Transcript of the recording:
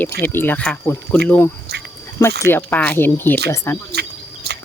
ก็บเห็ดอีกแล้วค่ะคุณลุง มาเกือปลาเห็นเห็ดว่าซั่น